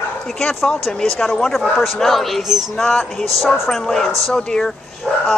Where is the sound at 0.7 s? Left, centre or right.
Centre.